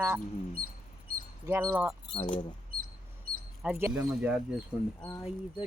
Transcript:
గెల్ల. అదే. అది. ఇల్లమ్మ, జాగ్రత్త చేసుకోండి. ఇది.